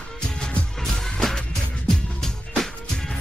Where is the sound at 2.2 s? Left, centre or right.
Centre.